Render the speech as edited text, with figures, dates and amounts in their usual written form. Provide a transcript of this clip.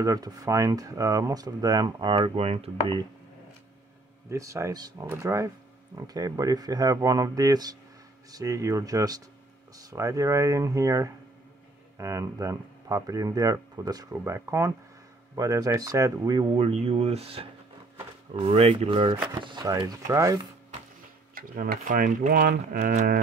To find, most of them are going to be this size of a drive. Okay, but if you have one of these, see, you'll just slide it right in here and then pop it in there, put the screw back on. But as I said, we will use regular size drive. Just gonna find one.